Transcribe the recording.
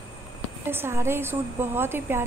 सारे ही सूट बहुत ही प्यारे।